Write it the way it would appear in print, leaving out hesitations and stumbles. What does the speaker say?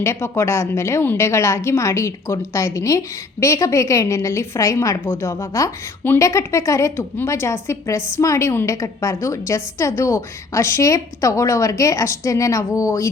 ಉಂಡೆ ಪಕೋಡ ಅಂದಮೇಲೆ ಉಂಡೆಗಳಾಗಿ ಮಾಡಿ ಇಟ್ಕೊಳ್ತಾ ಇದ್ದೀನಿ. ಬೇಗ ಬೇಗ ಎಣ್ಣೆಯಲ್ಲಿ ಫ್ರೈ ಮಾಡ್ಬೋದು. ಆವಾಗ ಉಂಡೆ ಕಟ್ಟಬೇಕಾದ್ರೆ ತುಂಬ ಜಾಸ್ತಿ ಪ್ರೆಸ್ ಮಾಡಿ ಉಂಡೆ ಕಟ್ಟಬಾರ್ದು. ಜಸ್ಟ್ ಅದು ಶೇಪ್ ತಗೊಳ್ಳೋವರೆಗೆ ಅಷ್ಟೇ ನಾವು.